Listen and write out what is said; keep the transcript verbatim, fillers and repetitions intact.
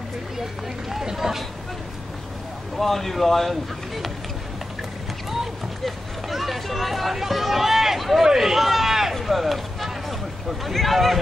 Come on, you lions. Hey!